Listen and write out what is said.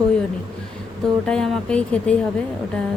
নি, তো ওটাই আমাকেই খেতেই হবে ওটা।